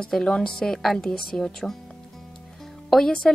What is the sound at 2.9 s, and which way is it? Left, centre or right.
Speech, centre.